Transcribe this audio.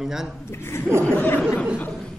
Terminal.